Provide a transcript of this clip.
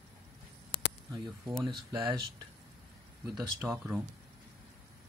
Now your phone is flashed with the stock ROM.